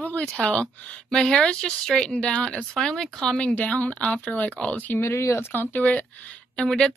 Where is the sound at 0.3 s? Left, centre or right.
Left.